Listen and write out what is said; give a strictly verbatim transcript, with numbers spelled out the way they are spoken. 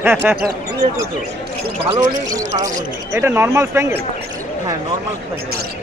বুঝেছো তো, খুব ভালো নেই, খুব খারাপও নেই। এটা নর্মাল স্প্যাঙ্গেল? হ্যাঁ, নর্মাল স্প্যাঙ্গেল।